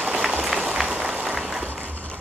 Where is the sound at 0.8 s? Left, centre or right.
Right.